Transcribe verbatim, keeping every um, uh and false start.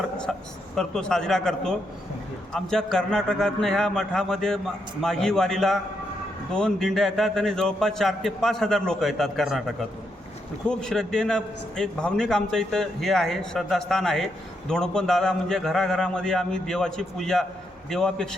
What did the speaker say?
सा- करतो, साजरा करतो. आमच्या कर्नाटकातनं ह्या मठामध्ये मा माघी वारीला दोन दिंड्या येतात आणि जवळपास चार ते पाच हजार लोक येतात कर्नाटकातून. खूप श्रद्धेनं एक भावनिक आमचं इथं हे आहे, श्रद्धास्थान आहे. धोंडोपंत दादा म्हणजे घराघरामध्ये आम्ही देवाची पूजा देवापेक्षा.